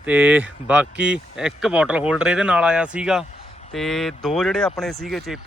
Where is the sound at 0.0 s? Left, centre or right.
Centre.